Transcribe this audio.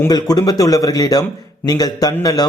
உங்கள் குடும்பத்தில் உள்ளவர்களிடம் நீங்கள் தன்னலம்.